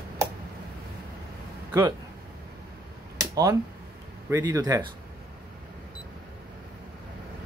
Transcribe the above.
Good. On, ready to test.